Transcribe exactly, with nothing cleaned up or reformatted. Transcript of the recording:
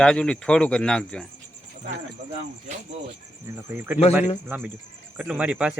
રાજુની થોડુંક જ નાખજો. એટલે ભાઈ કેટલું મારી લાંબી જો, કેટલું મારી પાસે.